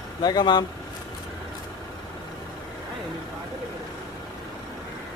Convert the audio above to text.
Like ma'am.